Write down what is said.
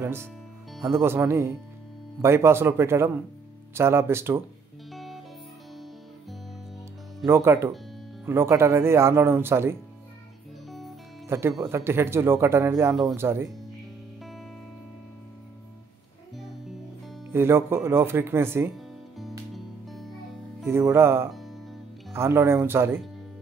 Friends. అందుకోసమని బైపాస్లో పెట్టడం చాలా బెస్ట్. లో కట్ అనేది ఆన్లోనే ఉంచాలి. 30 హెర్ట్జ్ లో కట్ అనేది ఆన్లో ఉంచాలి. ఇది లో ఫ్రీక్వెన్సీ, ఇది కూడా ఆన్లోనే ఉంచాలి.